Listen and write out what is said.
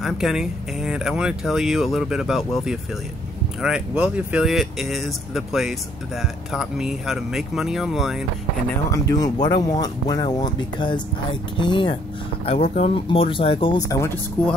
I'm Kenny, and I want to tell you a little bit about Wealthy Affiliate. Alright, Wealthy Affiliate is the place that taught me how to make money online, and now I'm doing what I want when I want because I can. I work on motorcycles. I went to school.